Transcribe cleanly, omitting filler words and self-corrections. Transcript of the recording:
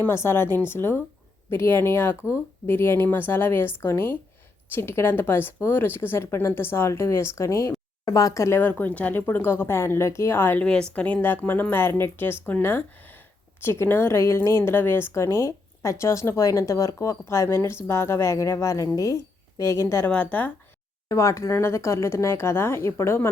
మసాలా దినుసులు, బిర్యానీ ఆకు, బిర్యానీ మసాలా వేసుకొని చిటికెడంత పసుపు, రుచికి సరిపడినంత సాల్ట్ వేసుకొని బాగా కర్లే వరకు ఉంచాలి. ఇప్పుడు ఇంకొక ప్యాన్లోకి ఆయిల్ వేసుకొని ఇందాక మనం మ్యారినేట్ చేసుకున్న చికెన్ రొయ్యల్ని ఇందులో వేసుకొని పచ్చివాసన పోయినంత వరకు ఒక 5 మినిట్స్ బాగా వేగనివ్వాలండి. వేగిన తర్వాత వాటర్ అనేది కర్లుతున్నాయి కదా, ఇప్పుడు.